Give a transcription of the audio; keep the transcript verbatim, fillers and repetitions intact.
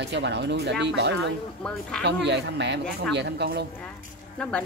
Cho bà nội nuôi là đi bỏ đi luôn, mười tháng không về thăm mẹ mà cũng không về thăm con luôn. Dạ. Nó bệnh.